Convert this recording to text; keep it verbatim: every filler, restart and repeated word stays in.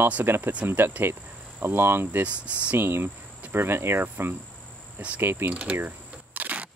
I'm also gonna put some duct tape along this seam to prevent air from escaping here.